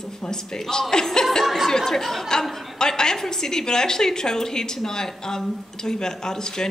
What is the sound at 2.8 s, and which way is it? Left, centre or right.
A woman's voice, centre.